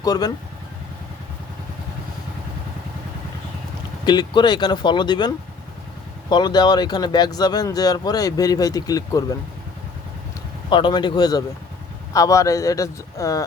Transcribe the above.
করবেন। ক্লিক করে এখানে ফলো দিবেন। ফলো দেওয়ার এখানে ব্যাক যাবেন, যাওয়ার পরে এই ভেরিফাইতে ক্লিক করবেন, অটোমেটিক হয়ে যাবে। আবার এটা।